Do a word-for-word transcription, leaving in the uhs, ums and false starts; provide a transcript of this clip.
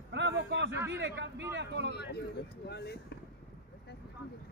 Bravo Cosme, bine, bine acolo!